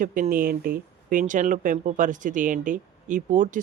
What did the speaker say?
చెప్పింది ఏంటి? పింఛన్లు పెంపు పరిస్థితి ఏంటి? ఈ పూర్తి.